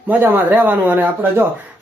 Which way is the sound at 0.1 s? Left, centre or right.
Right.